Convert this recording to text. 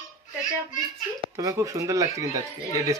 Touch up দিচ্ছি। তুমি খুব সুন্দর লাগছে কিন্তু আজকে এই।